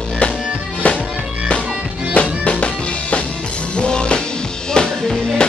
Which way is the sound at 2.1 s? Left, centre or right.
Left.